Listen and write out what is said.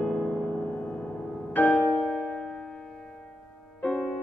(no speech)